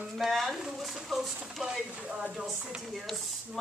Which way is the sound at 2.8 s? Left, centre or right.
Centre.